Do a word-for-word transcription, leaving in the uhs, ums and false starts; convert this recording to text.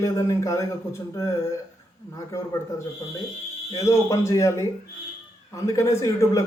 లేదని నేను ఖాళీగా కూర్చుంటే నాకెవరు పెడతారు చెప్పండి? ఏదో ఒక పని చేయాలి, అందుకనేసి యూట్యూబ్లో.